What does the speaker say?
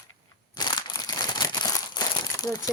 ఇది.